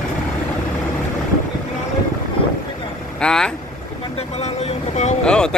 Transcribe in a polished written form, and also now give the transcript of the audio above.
Ha? Gumanda palalo yung trabaho. Oo.